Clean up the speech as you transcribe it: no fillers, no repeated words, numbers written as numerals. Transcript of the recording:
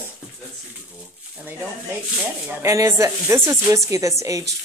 That's super cool. And they don't make many. And is that this is whiskey that's aged